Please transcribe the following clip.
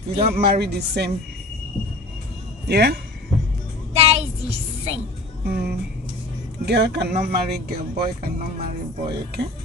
You don't marry the same. Yeah? That is the same. Girl cannot marry girl, boy cannot marry boy, okay?